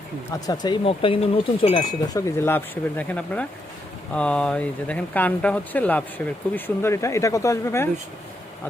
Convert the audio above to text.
আচ্ছা আচ্ছা, এই মগটা কিন্তু নতুন চলে আসছে দর্শক। এই যে লাভ শেপের দেখেন আপনারা, এই যে দেখেন কানটা হচ্ছে লাভ শেপের, খুবই সুন্দর এটা। এটা কত আসবে ভাইয়া? 200।